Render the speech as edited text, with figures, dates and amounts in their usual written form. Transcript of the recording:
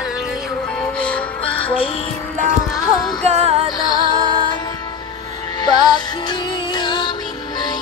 Walang hangganan. Bakit?